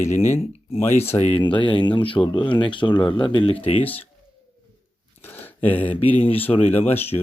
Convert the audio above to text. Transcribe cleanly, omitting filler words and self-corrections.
Mayıs ayında yayınlamış olduğu örnek sorularla birlikteyiz. Birinci soruyla başlıyoruz.